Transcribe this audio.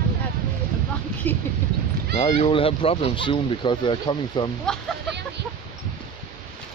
A monkey. Now you will have problems soon because there are coming some.